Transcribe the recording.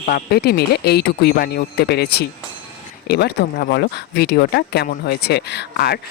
বাপ বেটি মিলে এইটুকুই বানিয়ে উঠতে পেরেছি। এবার তোমরা বলো ভিডিওটা কেমন হয়েছে। আর